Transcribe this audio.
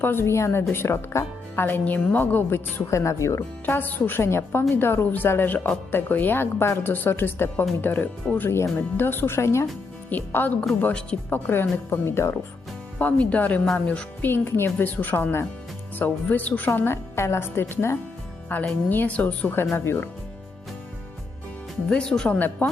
Pozwijane do środka, ale nie mogą być suche na wiór. Czas suszenia pomidorów zależy od tego, jak bardzo soczyste pomidory użyjemy do suszenia i od grubości pokrojonych pomidorów. Pomidory mam już pięknie wysuszone. Są wysuszone, elastyczne, ale nie są suche na wiór. Wysuszone